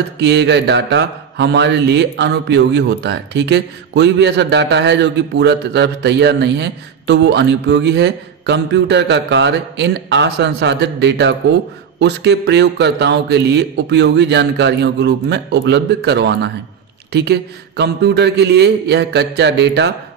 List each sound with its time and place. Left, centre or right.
0.2 s speech: right